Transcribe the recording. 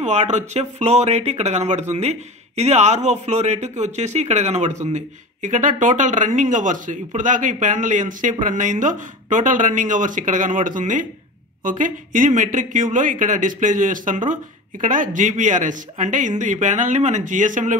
Water వచ్చే flow rate ఇక్కడ కనబడుతుంది. ఇది RO flow rate వచ్చేసి ఇక్కడ కనబడుతుంది. ఇక్కడ total running hours, ఇప్పుడు దాకా ఈ ప్యానల్ ఎంతసేపు రన్ అయిందో total running hours ఇక్కడ కనబడుతుంది. ఓకే, ఇది మెట్రిక్ క్యూబ్లో ఇక్కడ డిస్ప్లే చేస్తున్నారు. ఇక్కడ GPRS అంటే ఈ ప్యానల్ని మనం GSMలో